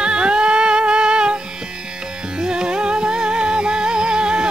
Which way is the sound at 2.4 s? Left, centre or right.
Right.